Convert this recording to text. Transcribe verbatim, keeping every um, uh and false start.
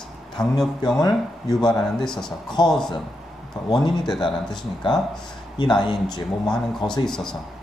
당뇨병을 유발하는 데 있어서. cause 원인이 되다라는 뜻이니까 in ing 뭐뭐 하는 것에 있어서.